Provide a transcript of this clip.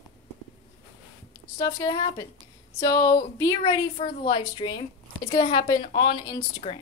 Stuff's gonna happen. So be ready for the live stream. It's gonna happen on Instagram.